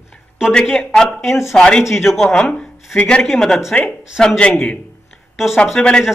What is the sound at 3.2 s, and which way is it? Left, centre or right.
A man's voice, centre.